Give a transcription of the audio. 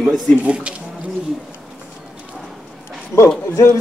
Simvuga. Bo ibyo.